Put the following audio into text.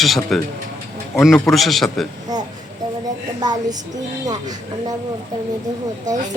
সাথে, অন্য পুরুষের সাথে? হ্যাঁ, তারপরে একটা বালিশ কিনা আমরা বোরকার মধ্যে হতাইছি।